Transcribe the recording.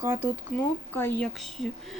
Тут кнопка, якщо.